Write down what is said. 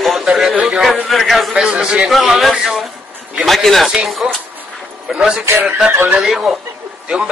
¿Cómo te reto yo? Pesa 100 kilos. Y Máquina. 5. Pues no sé qué retar, pues le digo, de un